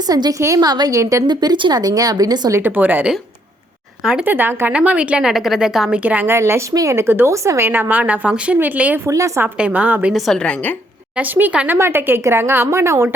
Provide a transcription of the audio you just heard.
செஞ்சு ஹேமாவை என்கிட்ட இருந்து பிரிச்சிடாதீங்க அப்படின்னு சொல்லிட்டு போறாரு. அடுத்ததான் கண்ணம்மா வீட்டில் நடக்கிறத காமிக்கிறாங்க. லக்ஷ்மி எனக்கு தோசை வேணாமா, நான் ஃபங்க்ஷன் வீட்லேயே ஃபுல்லாக சாப்பிட்டேமா அப்படின்னு சொல்கிறாங்க. லக்ஷ்மி கண்ணம்மாட்ட கேட்குறாங்க, அம்மா நான் உன்ட்ட